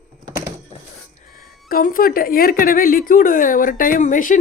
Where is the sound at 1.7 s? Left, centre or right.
Left.